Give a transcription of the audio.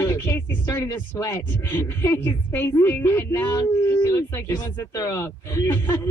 Casey's starting to sweat. He's facing, and now he looks like he wants to throw up.